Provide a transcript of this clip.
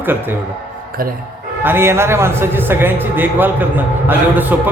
करतं एवढं. खरं आहे. आणि येणाऱ्या माणसाची सगळ्यांची देखभाल करणं आज एवढं सोपं.